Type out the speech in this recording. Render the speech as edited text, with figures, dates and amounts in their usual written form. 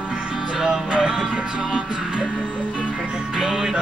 Talk to you.